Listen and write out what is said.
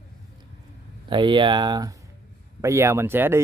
Thì bây giờ mình sẽ đi.